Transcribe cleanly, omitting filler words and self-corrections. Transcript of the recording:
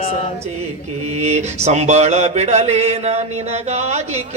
ಸಂಜೆಗೆ ಸಂಬಳ ಬಿಡಲೇನ ನಿನಗಾಗಿ.